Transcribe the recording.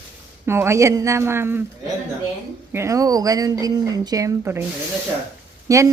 Oh, ayan na, ma'am. Ayan na. Din? Oo, ganun din yun, syempre. Ayan na siya. Yan.